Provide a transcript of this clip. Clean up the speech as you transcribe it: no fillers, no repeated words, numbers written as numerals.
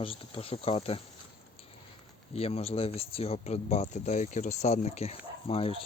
Можете пошукати. Є можливість його придбати. Деякі розсадники мають.